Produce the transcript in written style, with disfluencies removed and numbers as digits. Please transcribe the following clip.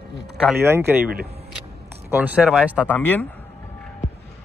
Calidad increíble. Conserva esta también.